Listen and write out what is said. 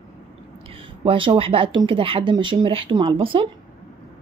وهشوح بقى التوم كده لحد ما اشم ريحته مع البصل.